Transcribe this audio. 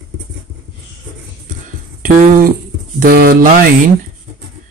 to the line.